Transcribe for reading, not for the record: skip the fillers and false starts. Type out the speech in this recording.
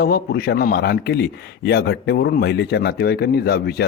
व पुरुषांना मारहाण केली. या घटनेवरून महिलेच्या नातेवाईकांनी जाब विचार.